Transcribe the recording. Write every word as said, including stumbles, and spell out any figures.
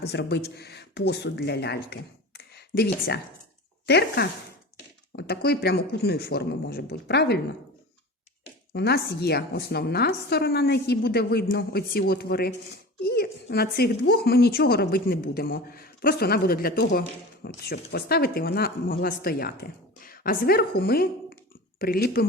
Зробити посуд для ляльки. Дивіться, терка от такої прямокутної форми може бути, правильно? У нас є основна сторона, на якій буде видно оці отвори. І на цих двох ми нічого робити не будемо. Просто вона буде для того, от, щоб поставити, вона могла стояти. А зверху ми приліпимо.